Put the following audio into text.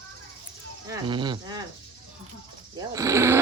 นั่น เดี๋ยว